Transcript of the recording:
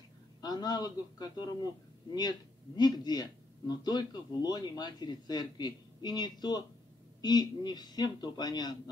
Аналогов которому нет нигде, но только в лоне Матери Церкви. И не то, и не всем то понятно.